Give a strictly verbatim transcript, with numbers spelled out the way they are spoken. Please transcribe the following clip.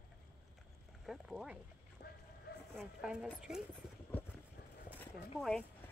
Good boy. You gonna find those treats? Good boy.